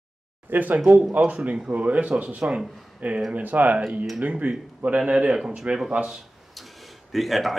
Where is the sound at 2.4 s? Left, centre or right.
Centre.